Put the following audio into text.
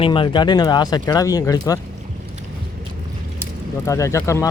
પાણીમાં ગાડીને હવે આ સાઈડ ચડાવીએ ઘડીક વાર. જો કાજે ચક્કર માર.